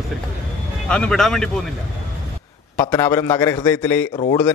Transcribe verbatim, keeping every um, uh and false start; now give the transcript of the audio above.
അതൊന്നും വിടാൻ വേണ്ടി പോകുന്നില്ല. പത്തനാപുരം നഗരഹൃദയത്തിലെ റോഡ്.